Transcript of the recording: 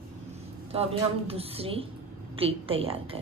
तो अभी हम दूसरी प्लीट तैयार करें।